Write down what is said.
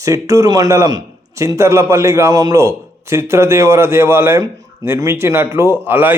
సెట్టూరు మండలం చింతర్లపల్లి గ్రామంలో చిత్రదేవర దేవాలయం నిర్మించినట్లు, అలాగే.